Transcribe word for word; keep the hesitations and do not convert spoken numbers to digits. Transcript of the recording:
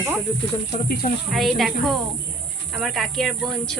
আর এই দেখো আমার কাকি আর বোন।